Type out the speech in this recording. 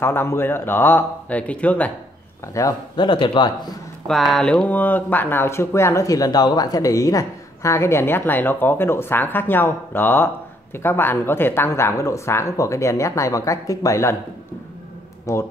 650 đó. Đó, đây kích thước này, bạn thấy không? Rất là tuyệt vời. Và nếu bạn nào chưa quen nữa thì lần đầu các bạn sẽ để ý này, hai cái đèn led này nó có cái độ sáng khác nhau. Đó, thì các bạn có thể tăng giảm cái độ sáng của cái đèn led này bằng cách kích 7 lần. 1.